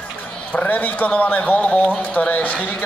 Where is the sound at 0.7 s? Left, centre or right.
Left.